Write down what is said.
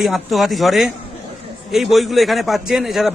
আত্মঘাতী ঝড়ে, এই বইগুলো এখানে পাচ্ছেন। এছাড়া।